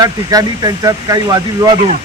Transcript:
ठिकाणी त्यांच्यात काही वादविवाद होऊन.